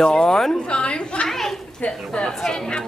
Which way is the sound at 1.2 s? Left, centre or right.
Centre.